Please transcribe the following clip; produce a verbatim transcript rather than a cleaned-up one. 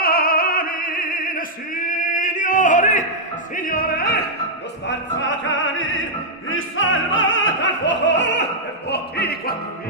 Signori, signore, lo spazzacamin vi salva dal fuoco e fuochi quattro.